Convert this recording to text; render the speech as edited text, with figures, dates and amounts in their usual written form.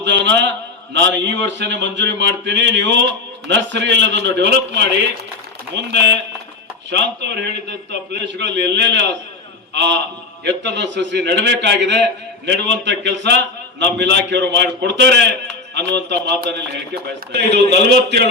ಅನುದಾನ ನಾನು ಈ ವರ್ಷನೇ ಮಂಜೂರಿ ಮಾಡ್ತೀನಿ. ನೀವು ನರ್ಸರಿಯಲ್ಲಿ ಅದನ್ನು ಡೆವಲಪ್ ಮಾಡಿ. ಮುಂದೆ ಶಾಂತ ಅವರು ಹೇಳಿದಂತ ಪ್ರದೇಶಗಳಲ್ಲಿ ಎಲ್ಲೆಲ್ಲಿ ಆ ಎತ್ತರದ ಸಸಿ ನೆಡಬೇಕಾಗಿದೆ, ನೆಡುವಂತ ಕೆಲಸ ನಮ್ಮ ಇಲಾಖೆಯವರು ಮಾಡಿಕೊಡ್ತಾರೆ ಅನ್ನುವಂತ ಮಾತನ್ನ ಹೇಳಿಕೆ ಬಯಸ್ತಾರೆ. ಇದು 47.